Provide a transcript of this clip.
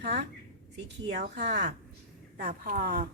คะ สีเขียวค่ะ แต่พอ